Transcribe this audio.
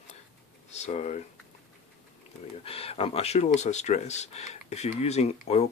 So there we go. I should also stress, if you're using oil